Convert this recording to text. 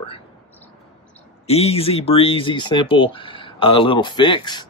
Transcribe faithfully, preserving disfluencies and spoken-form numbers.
Easy breezy, simple uh, little fix.